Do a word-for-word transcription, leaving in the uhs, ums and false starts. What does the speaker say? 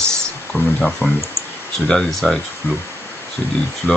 Coming down from here. So that is how it flow. So the floor.